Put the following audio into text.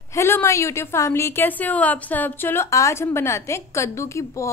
Hello my YouTube family, कैसे हो आप सब। चलो आज हम बनाते हैं कद्दू की।